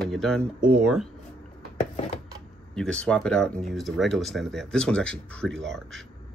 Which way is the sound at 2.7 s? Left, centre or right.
Centre.